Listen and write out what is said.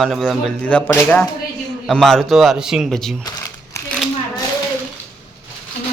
અને બધા મેળ દીધા પડેગા. મારું તો હારું સિંગ ભજીયું.